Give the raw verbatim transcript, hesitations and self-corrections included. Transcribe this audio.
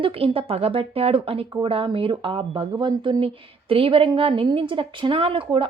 ఎందుకు ఇంత పగబెట్టాడు అని కూడా మీరు ఆ భగవంతుణ్ణి తీవ్రంగా నిందించిన క్షణాలు కూడా.